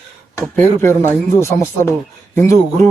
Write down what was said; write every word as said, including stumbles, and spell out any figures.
పేరు పేరున హిందూ సంస్థలు, హిందూ గురువు.